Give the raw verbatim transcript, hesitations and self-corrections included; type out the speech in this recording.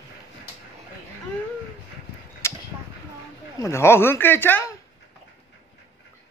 មិនហោរឿងគេចឹង។